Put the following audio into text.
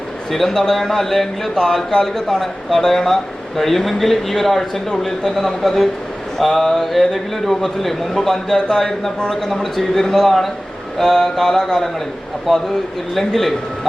സ്ഥിരം തടയണ അല്ലെങ്കിൽ താൽക്കാലിക തടയണ കഴിയുമെങ്കിൽ ഈ ഒരാഴ്ചന്റെ ഉള്ളിൽ തന്നെ നമുക്കത് ഏതെങ്കിലും രൂപത്തിൽ മുമ്പ് പഞ്ചായത്തായിരുന്നപ്പോഴൊക്കെ നമ്മൾ ചെയ്തിരുന്നതാണ് കാലാകാലങ്ങളിൽ. അപ്പോൾ അത് ഇല്ലെങ്കിൽ.